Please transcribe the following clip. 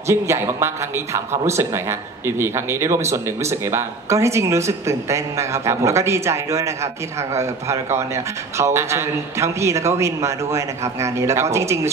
ยิ่งใหญ่มากๆครั้งนี้ถามความรู้สึกหน่อยฮะพีพีครั้งนี้ได้ร่วมเป็นส่วนหนึ่งรู้สึกไงบ้าง ก็ที่จริงรู้สึกตื่นเต้นนะครับ ครับผม แล้วก็ดีใจด้วยนะครับที่ทางพารากอนเนี่ยเขา อ่าฮะ เชิญทั้งพี่แล้วก็วินมาด้วยนะครับงานนี้แล้วก็ ครับผม จริงๆ